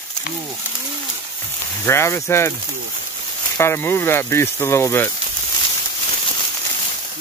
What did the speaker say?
Grab his head. Try to move that beast a little bit.